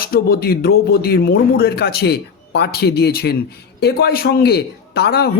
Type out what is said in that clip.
রাষ্ট্রপতি দ্রৌপদী মুর্মুরের কাছে পাঠিয়ে দিয়েছেন। একই সঙ্গে তারা।